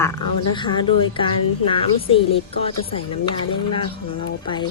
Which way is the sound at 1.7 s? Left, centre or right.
Centre.